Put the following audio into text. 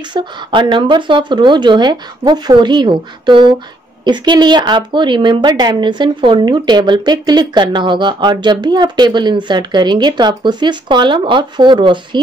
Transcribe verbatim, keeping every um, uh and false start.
और numbers of रो जो है वो फोर ही हो। तो इसके लिए आपको remember dimension for new table पे क्लिक करना होगा और जब भी आप टेबल इंसर्ट करेंगे तो आपको सिक्स कॉलम और फोर रोस ही।